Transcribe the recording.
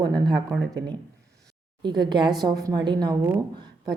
ಒಂದೊಂದು ಹಾಕ್ಕೊಂಡಿದ್ದೀನಿ. ಈಗ ಗ್ಯಾಸ್ ಆಫ್ ಮಾಡಿ ನಾವು.